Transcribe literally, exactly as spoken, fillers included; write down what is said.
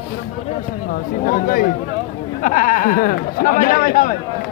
शाबाश शाबाश शाबाश।